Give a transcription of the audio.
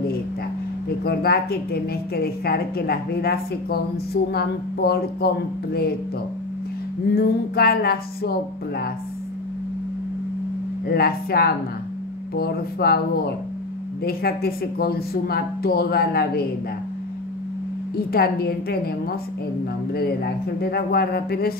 Violeta. Recordá que tenés que dejar que las velas se consuman por completo. Nunca las soplas la llama, por favor. Deja que se consuma toda la vela. Y también tenemos el nombre del ángel de la guarda, pero eso